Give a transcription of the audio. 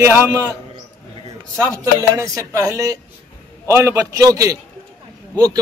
हम शपथ लेने से पहले उन बच्चों के वो।